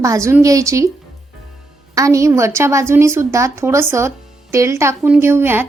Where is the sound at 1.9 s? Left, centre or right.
Centre.